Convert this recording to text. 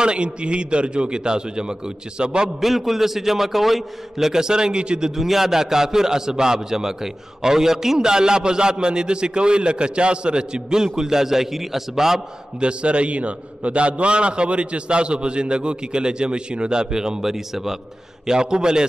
انتهایی درجو کې تاسو جمع کوئ، چې سبب بالکل داسې جمع کوئ لکه څرنګه چې د دنیا دا کافر اسباب جمع کوي، او یقین د الله په ذات باندې داسې کوئ لکه چا سره چې بالکل دا ظاهري اسباب د سره یې نه. نو دا دواړه خبرې چې ستاسو په زندګو کې کله جمع شي، نو دا پیغمبري سبق. یعقوب علیه.